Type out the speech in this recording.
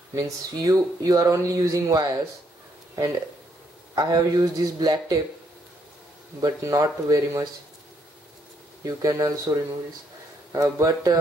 Means you are only using wires, and I have used this black tape, but not very much. You can also remove this, but